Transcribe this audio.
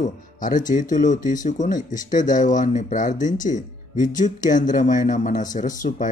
అరచేతిలో తీసుకుని ఇష్టదైవాన్ని ప్రార్థించి విద్యుత్ కేంద్రమైన మన శిరస్సు.